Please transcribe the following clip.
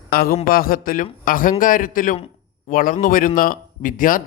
അഹംഭാവത്തിലും അഹങ്കാരത്തിലും വളർന്നു വരുന്ന.